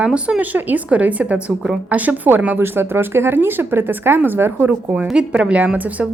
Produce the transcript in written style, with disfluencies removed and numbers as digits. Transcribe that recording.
Сумішу із кориці та цукру. А щоб форма вийшла трошки гарніше, притискаємо зверху рукою. Відправляємо це все в